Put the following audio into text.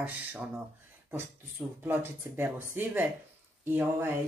Baš ono, pošto su pločice belo-sive i ova je.